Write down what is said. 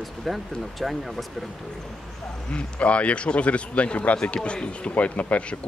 Студенти навчання в аспірантурі. А якщо розріз студентів брати, які вступають на перший